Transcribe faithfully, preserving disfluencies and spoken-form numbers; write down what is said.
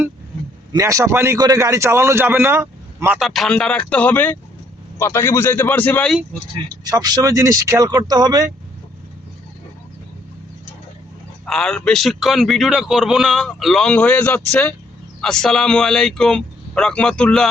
নেশা পানি করে গাড়ি চালানো যাবে না, মাথা ঠান্ডা রাখতে হবে। কথা কি বুঝাইতে পারছি ভাই? সবসময় জিনিস খেয়াল করতে হবে। আর বেশিক্ষণ ভিডিওটা করব না, লং হয়ে যাচ্ছে। আসসালামু আলাইকুম রহমতুল্লাহ।